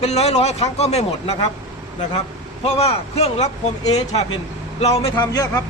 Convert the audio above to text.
เป็นร้อยร้อยครั้งก็ไม่หมดนะครับ เพราะว่าเครื่องลับคมเอชาเพนเราไม่ทำเยอะครับ